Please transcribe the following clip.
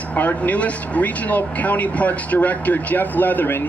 Our newest Regional County Parks Director, Jeff Leatheran,